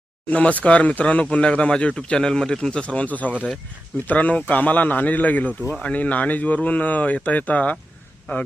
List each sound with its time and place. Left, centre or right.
0.3 s speech: left